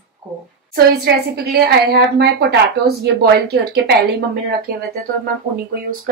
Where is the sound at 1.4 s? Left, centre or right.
Right.